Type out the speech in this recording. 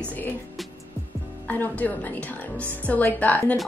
Easy. I don't do it many times. So like that. And then